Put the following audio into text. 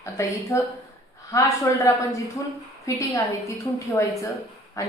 आता इथं हा शोल्डर आपण जिथून फिटिंग आहे तिथून ठेवायचं आणि.